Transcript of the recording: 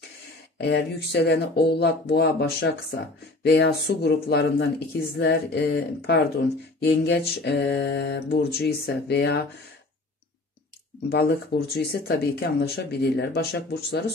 Eğer yükseleni Oğlak, Boğa, Başaksa veya su gruplarından ikizler, pardon, Yengeç burcu ise veya Balık burcu ise tabii ki anlaşabilirler. Başak burçları.